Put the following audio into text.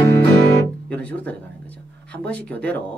이런 식으로 들어가는 거죠. 한 번씩 교대로.